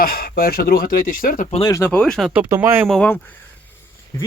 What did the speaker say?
Перша, друга, третя, четверта, понижена, повишена. Тобто маємо вам.